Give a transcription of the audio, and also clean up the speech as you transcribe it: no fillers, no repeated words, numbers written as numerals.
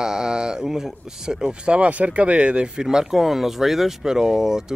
Estaba cerca de firmar con los Raiders, pero